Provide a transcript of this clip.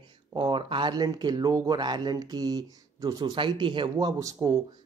और आयरलैंड के लोग और आयरलैंड की जो सोसाइटी है वो अब उसको